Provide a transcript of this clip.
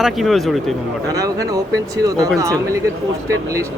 তারা কিভাবে জড়িত এই মামলাটা? তারা ওখানে ওপেন ছিল, তারা আওয়ামী লীগের পোস্টেড লিস্ট।